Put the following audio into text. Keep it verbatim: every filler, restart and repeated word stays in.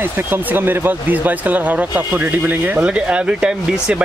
इसमें कम से कम मेरे पास बीस बाईस कलर हर वक्त आपको रेडी मिलेंगे। मतलब कि एवरी टाइम बीस से।